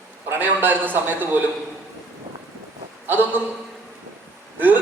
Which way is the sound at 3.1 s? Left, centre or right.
Right.